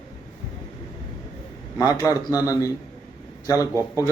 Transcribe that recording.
మాట్లాడుతున్నానని చాలా గొప్పగా.